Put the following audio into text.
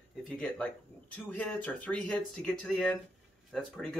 If you get like 2 hits or 3 hits to get to the end, that's pretty good.